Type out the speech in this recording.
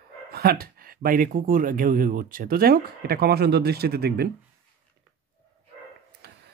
But বাইরে কুকুর ঘেউ ঘেউ করছে। তো যাই হোক, এটা ক্ষমা সুন্দর দৃষ্টিতে দেখবেন।